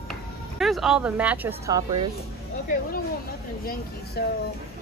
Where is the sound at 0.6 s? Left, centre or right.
Centre.